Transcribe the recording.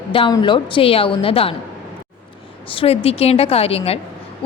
Download ചെയ്യാവുന്നതാണ്. ശ്രദ്ധിക്കേണ്ട കാര്യങ്ങൾ.